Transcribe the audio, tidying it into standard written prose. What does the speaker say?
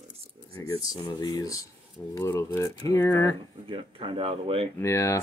I get some of these a little bit here. Get kind of out of the way. Yeah.